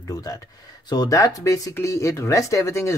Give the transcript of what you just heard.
Do that. So that's basically it. Rest everything is